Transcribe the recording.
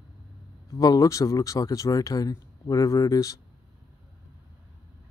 By the looks of it, it looks like it's rotating, whatever it is.